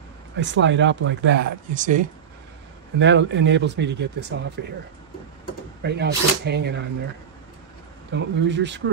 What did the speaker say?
I slide up like that, you see? And that enables me to get this off of here. Right now it's just hanging on there. Don't lose your screw.